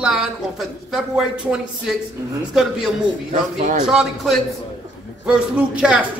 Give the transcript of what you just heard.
Line on February 26th. It's gonna be a movie, you know what I mean? Charlie Clips versus Lou Castro.